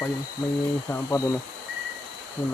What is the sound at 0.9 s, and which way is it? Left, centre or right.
Speech, centre.